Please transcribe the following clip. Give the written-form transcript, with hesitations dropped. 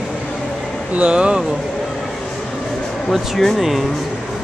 Hello. What's your name?